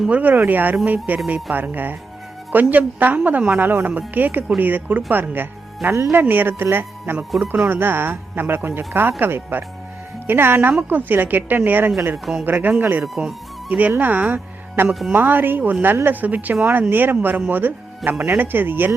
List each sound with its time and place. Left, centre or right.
0.1 s a woman's voice: right
5.9 s a woman's voice: right
12.1 s speech: centre
12.5 s a woman's voice: right